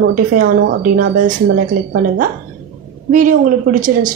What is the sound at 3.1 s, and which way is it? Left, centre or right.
A woman's voice, right.